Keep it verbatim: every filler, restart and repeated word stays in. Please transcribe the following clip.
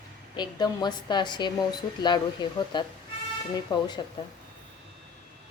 एकदम मस्त असे मौसूद लाडू हे होतात, तुम्ही पाहू शकता.